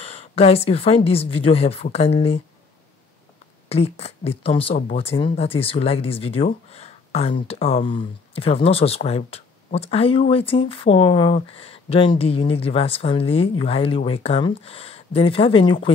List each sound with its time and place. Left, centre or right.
0.0 s speech: centre
3.6 s speech: left